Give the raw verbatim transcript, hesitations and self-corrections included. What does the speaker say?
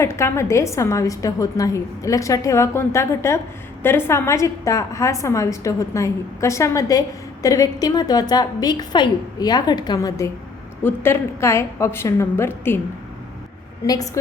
घटकामध्ये समाविष्ट होत नाही. लक्षात ठेवा, कोणता घटक? तर सामाजिकता हा समाविष्ट होत नाही. कशामध्ये? तर व्यक्तिमत्वाचा बिग फाईव्ह या घटकामध्ये. उत्तर काय? ऑप्शन नंबर तीन. नेक्स्ट.